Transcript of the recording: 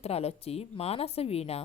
చిత్రాలు వచ్చి మానస వీణ.